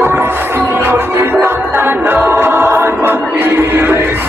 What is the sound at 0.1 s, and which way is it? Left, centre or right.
Music, right.